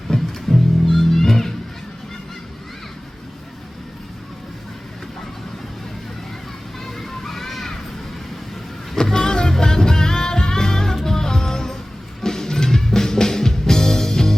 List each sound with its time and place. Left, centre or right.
0.1 s music: centre
6.8 s music: centre
9.1 s music: left